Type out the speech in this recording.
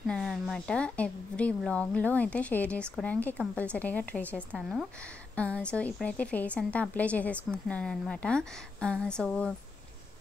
అనమాట. ఎవ్రీ వ్లాగ్లో అయితే షేర్ చేసుకోవడానికి కంపల్సరీగా ట్రై చేస్తాను. సో ఇప్పుడైతే ఫేస్ అంతా అప్లై చేసేసుకుంటున్నాను అనమాట. సో.